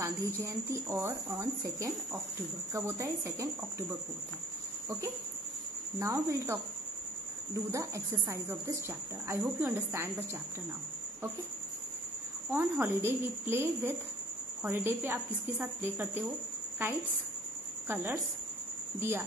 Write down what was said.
Gandhi Jayanti और on 2 October. कब होता है? 2 अक्टूबर को होता है। Okay, now will talk do the exercise of this chapter. I hope you understand the chapter now. Okay, on holiday we play with, holiday पे आप किसके साथ प्ले करते हो? काइट्स, कलर्स, दिया।